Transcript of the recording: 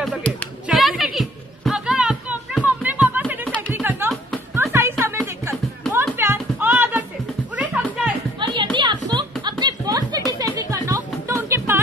सके। जैसे कि अगर आपको अपने मम्मी पापा से डिसएग्री करना हो तो सही समय देखकर बहुत प्यार और आदर से उन्हें समझाएं। और यदि आपको अपने बॉस से डिसएग्री करना हो तो उनके पास।